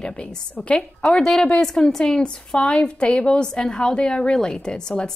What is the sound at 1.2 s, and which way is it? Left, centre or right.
A woman's voice, centre.